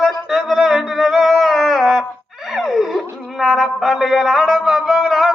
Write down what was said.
చేతిలో పెట్టినవే. నాన్న పండుగ నాడ పబ్బం నాడ.